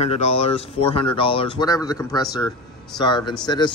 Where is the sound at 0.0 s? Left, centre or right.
Left.